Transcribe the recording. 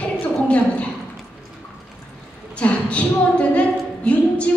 캐릭터 공개합니다. 자, 키워드는 윤지.